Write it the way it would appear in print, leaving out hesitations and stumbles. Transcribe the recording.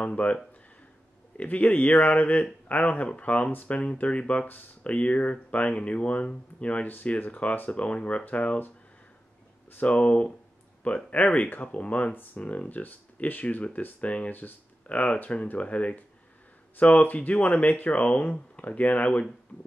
But if you get a year out of it, I don't have a problem spending 30 bucks a year buying a new one. You know, I just see it as a cost of owning reptiles. So, but every couple months and then just issues with this thing is just, oh, it turned into a headache. So if you do want to make your own, again, I would